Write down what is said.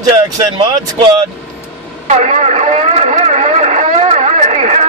Jackson, Mod Squad.